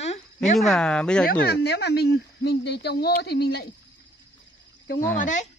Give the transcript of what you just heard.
Thế nhưng mà bây giờ đủ. Nếu mà mình để trồng ngô thì mình lại trồng ngô vào đây.